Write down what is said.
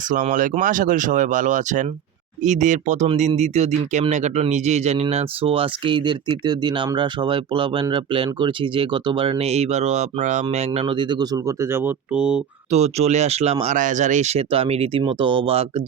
আসসালামু আলাইকুম, আশা করি সবাই ভালো আছেন। ঈদের প্রথম দিন, দ্বিতীয় দিন কেমনে কাটলো নিজেই জানি না। সো আজকে ঈদের তৃতীয় দিন আমরা সবাই পোলাপাইনরা প্ল্যান করেছি যে গতবার নিয়ে এইবারও আমরা মেঘনা নদীতে গোসল করতে যাব। তো তো চলে আসলাম 2500 এসে তো আমি রীতিমতো অবাক।